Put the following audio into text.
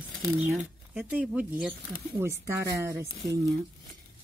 Растение. Это его детка. Ой, старое растение.